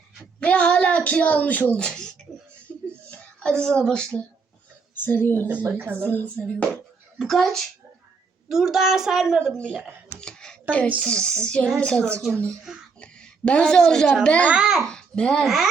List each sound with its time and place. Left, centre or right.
0.3 s a sound: centre
3.1 s a child's voice: centre
4.9 s a woman's voice: left
5.7 s speech: right
6.0 s speech: centre
7.2 s speech: centre
9.4 s a child's voice: centre
10.2 s a sound: centre
11.0 s a child's voice: centre
14.5 s a child's voice: centre
14.8 s a child's voice: centre